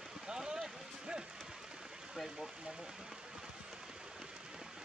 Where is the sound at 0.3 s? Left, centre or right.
Centre.